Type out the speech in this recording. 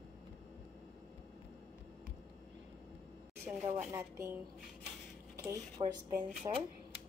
Yung gawa nating cake for Spencer.